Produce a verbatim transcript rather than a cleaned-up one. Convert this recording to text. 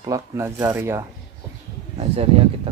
Plak Nazaria. Nazaria kita.